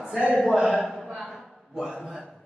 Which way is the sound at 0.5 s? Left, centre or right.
Centre.